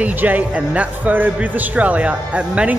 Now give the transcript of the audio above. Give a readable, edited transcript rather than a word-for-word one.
CJ and That Photo Booth Australia at Manning